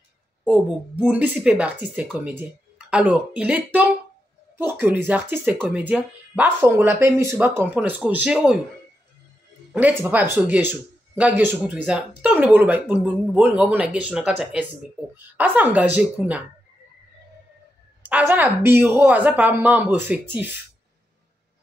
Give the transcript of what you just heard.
Oyo bobundisi mpe baartiste comédien. Alors il est temps pour que les artistes et comédiens bafongola mpe miso, bacomprendre ce que jeu oyo neti papa ya biso Gesho. Nga Gesho kutu eza to bino boloba bolinga omona Gesho na kati ya SBO, aza engagé kuna, aza na bureau, aza pa membre effectif.